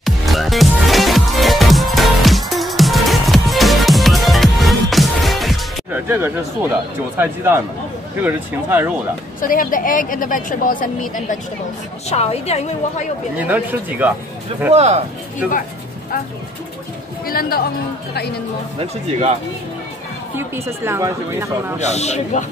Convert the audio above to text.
是这个是素的，韭菜鸡蛋的，这个是芹菜肉的。 So they have the egg and the vegetables and meat and vegetables. 少一点，因为我还有别的。你能吃几个？直播。 Iba. Ah, ilan daw ang kakainin mo? 能吃几个？ Few pieces lang. 没关系，我给你少煮点。